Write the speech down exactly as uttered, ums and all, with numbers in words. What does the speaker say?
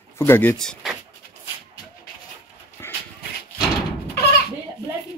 Fuga gate. Blessing.